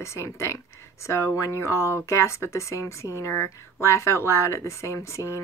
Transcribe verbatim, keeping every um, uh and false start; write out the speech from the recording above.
The same thing. So when you all gasp at the same scene or laugh out loud at the same scene.